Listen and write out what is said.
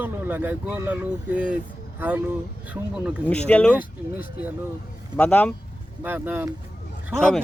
আলু লাগাই, গোল আলু, পেঁয়াজ, আলু, সম্পূর্ণ কিছু। মিষ্টি আলু? মিষ্টি আলু, বাদাম, বাদাম সবই।